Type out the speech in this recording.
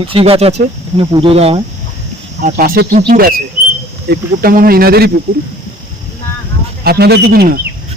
তুলসী গাছ আছে, এখানে পুজো দেওয়া হয়। আর পাশে পুকুর আছে, এই পুকুরটা মনে হয় ইনাদেরই পুকুর, আপনাদের পুকুর না?